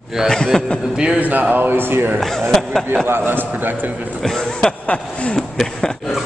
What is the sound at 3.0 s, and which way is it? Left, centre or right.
Speech, right.